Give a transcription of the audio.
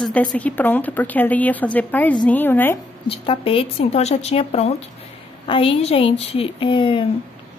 Desse aqui pronta, porque ela ia fazer parzinho, né, de tapetes, então já tinha pronto. Aí, gente,